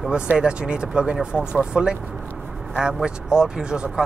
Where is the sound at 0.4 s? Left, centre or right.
Right.